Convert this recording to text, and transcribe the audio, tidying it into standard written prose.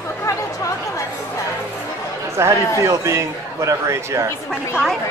What kind of chocolate is that? So how do you feel being whatever age you are? 25.